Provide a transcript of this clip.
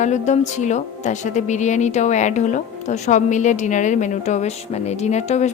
আলুর দম ছিল, তার সাথে বিরিয়ানিটাও অ্যাড হলো। তো সব মিলে ডিনারের মেনুটাও বেশ, মানে ডিনারটাও বেশ।